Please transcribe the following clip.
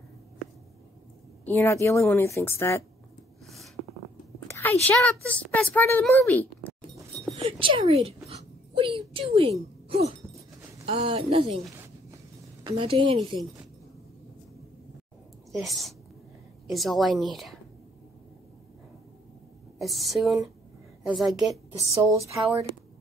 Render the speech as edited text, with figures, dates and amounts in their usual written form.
You're not the only one who thinks that. Guys, shut up! This is the best part of the movie! Jared! What are you doing? Nothing. I'm not doing anything. This is all I need. As soon as I get the souls powered,